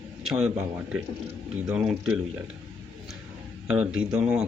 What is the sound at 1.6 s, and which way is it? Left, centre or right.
Speech, centre.